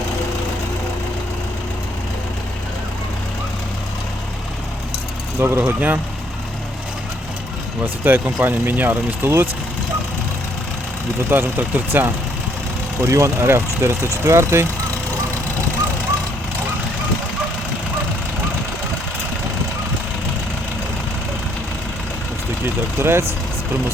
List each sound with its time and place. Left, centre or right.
5.4 s speech: right
5.6 s speech: right
7.8 s speech: right
11.3 s speech: right
13.0 s speech: right
22.6 s speech: right